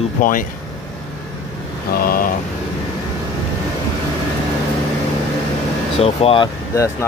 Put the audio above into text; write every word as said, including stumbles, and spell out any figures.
Point. Uh, so far, that's not.